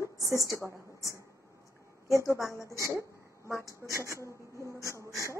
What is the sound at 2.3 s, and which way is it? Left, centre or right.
Speech, left.